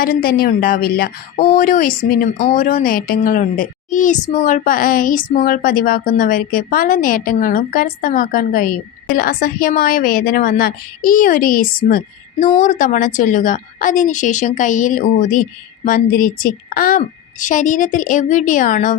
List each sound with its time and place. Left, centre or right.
0.0 s speech: left